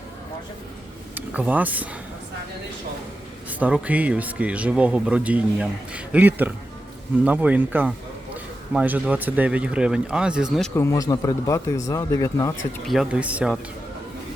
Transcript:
Квас старокиївський живого бродіння. Літр новинка майже 29 гривень, а зі знижкою можна придбати за 19,50.